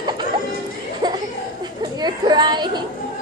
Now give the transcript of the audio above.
You're crying.